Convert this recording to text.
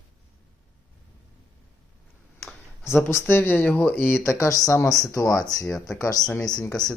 Запустив я його, і така ж сама ситуація, така ж самісінька ситуація.